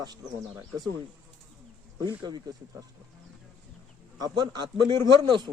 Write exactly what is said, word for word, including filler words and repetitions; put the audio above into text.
राष्ट्र होणार आहे. कसं होईल? होईल का विकसित राष्ट्र? आपण आत्मनिर्भर नसू.